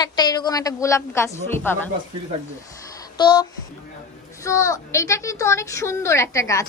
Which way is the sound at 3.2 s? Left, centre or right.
Centre.